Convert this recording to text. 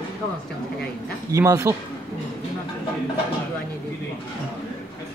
서각정 사장인가? 이마수? 이마수 김두한이도 있고.